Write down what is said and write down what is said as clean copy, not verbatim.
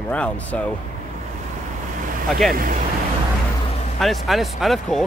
Around. So again, and of course.